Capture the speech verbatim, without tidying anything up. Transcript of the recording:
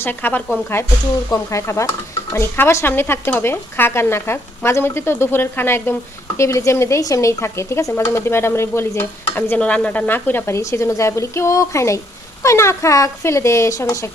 বাসায় খাবার কম খায়, প্রচুর কম খায় খাবার, মানে খাবার সামনে থাকতে হবে, খাক আর না খাক। মাঝে মধ্যে তো দুপুরের খানা একদম টেবিলে যেমনি দেই সেমনিই থাকে, ঠিক আছে। মাঝে মধ্যে ম্যাডামরে বলি যে আমি যেন রান্নাটা না কইরা পারি, সেজন্য যাই বলি কেউ খায় নাই, কয় না খাক ফেলে দে সমস্যা।